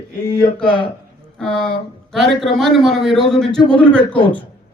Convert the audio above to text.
ఈ యొక్క కార్యక్రమాన్ని మనం ఈ రోజు నుంచి మొదలు పెట్టుకోవచ్చు.